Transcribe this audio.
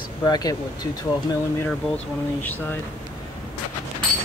Bracket with two 12mm bolts, one on each side.